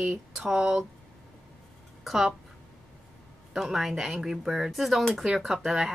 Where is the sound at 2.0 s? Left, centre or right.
Centre.